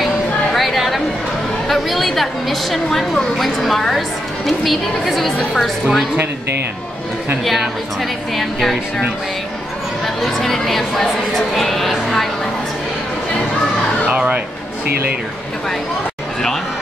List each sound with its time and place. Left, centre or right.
0.5 s chatter: centre
1.7 s a woman's voice: centre
8.0 s a woman's voice: centre
10.0 s speech: centre
14.0 s speech: right